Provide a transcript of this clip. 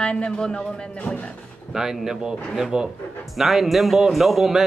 Nine nimble noblemen, nimbly men. Nine nimble noblemen.